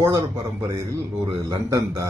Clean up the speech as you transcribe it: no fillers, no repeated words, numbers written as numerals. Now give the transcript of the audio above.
சோழர் பரம்பரையில் ஒரு லண்டன்.